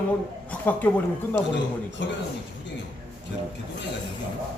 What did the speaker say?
확 바뀌어버리면 끝나버리는 거니까. 허경영 있지, 허경영. 걔 또라이가 아니야, 허경영.